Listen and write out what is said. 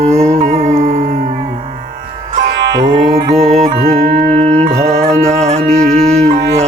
ও গো ঘুম ভাঙানি।